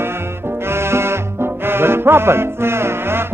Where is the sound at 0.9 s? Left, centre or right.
Right.